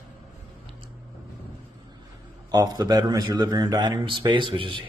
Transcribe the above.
Off the bedroom is your living room dining room space, which is